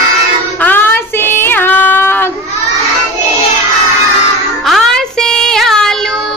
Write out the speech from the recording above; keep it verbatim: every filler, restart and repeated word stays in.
आ से आग, आ से आलू।